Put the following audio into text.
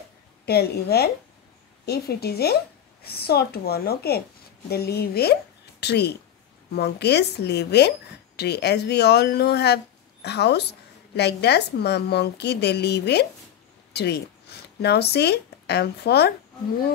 tail even if it is a short one. Okay, they live in tree. Monkeys live in tree. As we all know, have house like this, monkey, they live in tree. Now see, M for moon.